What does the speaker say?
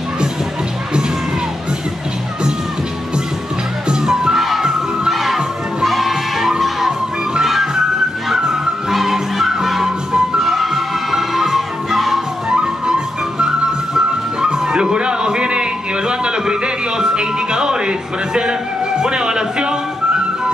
Los jurados vienen evaluando los criterios e indicadores para hacer una evaluación.